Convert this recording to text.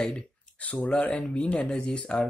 Solar and wind energies are